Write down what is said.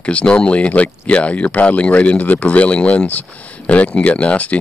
Because normally, like, yeah, you're paddling right into the prevailing winds, and it can get nasty.